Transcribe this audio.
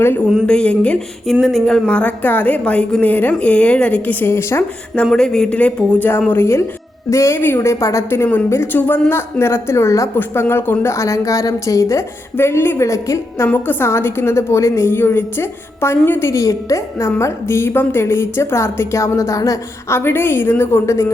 ഉണ്ട് എങ്കിൽ ഇന്ന് നിങ്ങൾ മറക്കാതെ വൈകുന്നേരം 7:30-ക്ക് ശേഷം നമ്മുടെ വീട്ടിലെ പൂജാമുറിയിൽ ദേവിയുടെ പടത്തിന് മുൻപിൽ ചുവന്ന നിറത്തിലുള്ള പുഷ്പങ്ങൾ കൊണ്ട് അലങ്കാരം ചെയ്ത് വെള്ളി വിളക്കിൽ നമുക്ക് സാധിക്കുന്നത് പോലെ നെയ്യൊഴിച്ച് പഞ്ഞുതിരിയിട്ട് നമ്മൾ ദീപം തെളിയിച്ച് പ്രാർത്ഥിക്കാവുന്നതാണ്. അവിടെ ഇരുന്നു കൊണ്ട് നിങ്ങൾ